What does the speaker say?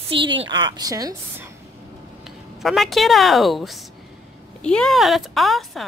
Seating options for my kiddos. Yeah, that's awesome.